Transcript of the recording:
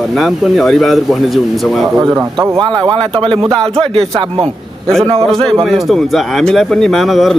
नाम पनि हरिबहादुर बस्नेतजी हुनुहुन्छ उहाँको। हजुर, तब उहाँलाई तपाईँले मुद्दा हाल्छु है डिएसपी साहब, म यसो नगर्नुहोस् है। यस्तो हुन्छ, हामीलाई पनि मामा घर।